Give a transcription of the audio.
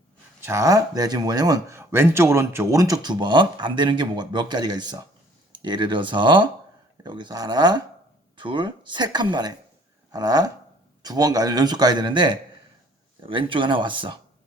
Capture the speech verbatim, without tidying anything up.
자, 내가 지금 뭐냐면 왼쪽, 오른쪽, 오른쪽 두 번 안 되는 게 뭐가 몇 가지가 있어. 예를 들어서 여기서 하나, 둘, 세 칸만 해. 하나, 두 번 연속 가야 되는데 왼쪽 하나 왔어.